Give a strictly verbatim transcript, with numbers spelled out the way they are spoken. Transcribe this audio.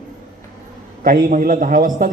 काही महिला दहा वाजता.